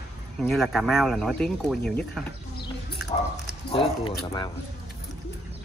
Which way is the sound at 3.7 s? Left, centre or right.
Centre.